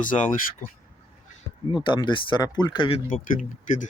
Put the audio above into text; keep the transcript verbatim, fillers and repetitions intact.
Залишку. Ну, там десь царапулька від, під, під.